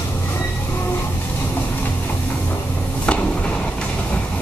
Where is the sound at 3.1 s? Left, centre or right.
Centre.